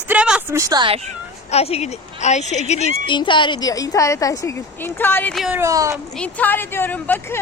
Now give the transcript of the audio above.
Üstüne basmışlar. Ayşegül intihar ediyor. İntihar et Ayşegül. İntihar ediyorum. İntihar ediyorum. Bakın.